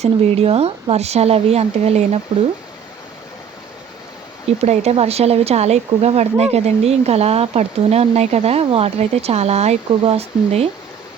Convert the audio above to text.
Video వర్షాలు అవి అంతగా లేనప్పుడు. ఇప్పుడైతే వర్షాలు అవి చాలా ఎక్కువగా పడుతున్నాయి కదండి, ఇంకా అలా పడుతూనే ఉన్నాయి కదా, వాటర్ అయితే చాలా ఎక్కువగా వస్తుంది.